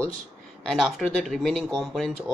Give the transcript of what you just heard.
And after that remaining components.